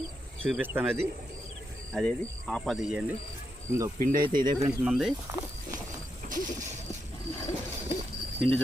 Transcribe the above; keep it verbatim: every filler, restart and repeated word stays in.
చూపిస్తాను. అది అదేది ఆపా తీయండి. ఇంకో పిండి అయితే ఇదే ఫ్రెండ్స్ మంది పిండి.